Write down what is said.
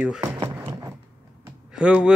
Who